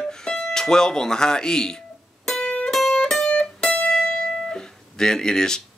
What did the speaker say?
12 on the high E. Then it is